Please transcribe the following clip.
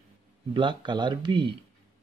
Black color B.